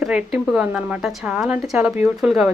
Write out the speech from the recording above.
రెట్టింపుగా ఉందన్నమాట. చాలా అంటే చాలా బ్యూటిఫుల్గా.